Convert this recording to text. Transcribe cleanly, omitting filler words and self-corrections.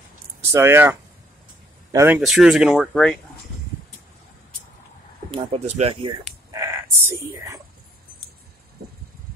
So yeah, I think the screws are going to work great. I'll put this back here. Let's see here.